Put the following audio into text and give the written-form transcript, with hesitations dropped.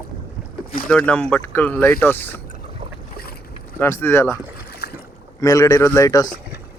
ಇದು ನೋಡಿ, ನಮ್ಮ ಭಟ್ಕಲ್ ಲೈಟ್ ಹೌಸ್ ಕಾಣಿಸ್ತಿದೆಯಲ್ಲ, ಮೇಲ್ಗಡೆ ಇರೋದು ಲೈಟ್ ಹೌಸ್.